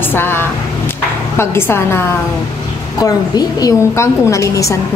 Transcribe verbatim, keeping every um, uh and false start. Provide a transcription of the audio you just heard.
Sa paggisa ng corned beef, yung kangkong nalinisan ko.